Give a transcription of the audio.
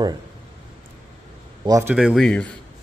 Right. Well, after they leave,